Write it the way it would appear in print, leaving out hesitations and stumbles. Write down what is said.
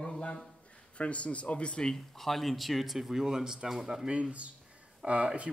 Oil lamp, for instance, obviously highly intuitive, we all understand what that means. If you